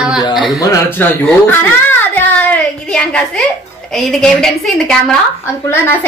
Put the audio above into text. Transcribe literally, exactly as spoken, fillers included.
அது மாதிரி நினைச்சு நான் யோசிச்சு. ஆனா அது இது என் காசு, இதுக்கு எவிடன்ஸ் இந்த கேமரா. அதுக்குள்ள நான்.